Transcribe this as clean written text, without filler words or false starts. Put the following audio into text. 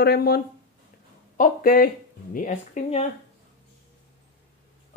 Doraemon. Oke, ini es krimnya.